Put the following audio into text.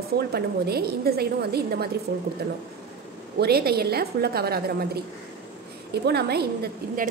Fold பண்ணும்போதே இந்த சைடும் வந்து இந்த மாதிரி ஃபோல்ட் கொடுத்துடணும். ஒரே தையலில் ஃபுல்லாக கவர் ஆகுற மாதிரி. இப்போது நம்ம இந்த